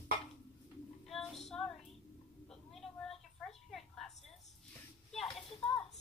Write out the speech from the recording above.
No, sorry, but we know where like your first period classes. Yeah, it's with us.